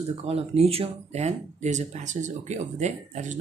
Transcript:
The call of nature, then there's a passage, okay, over there that is.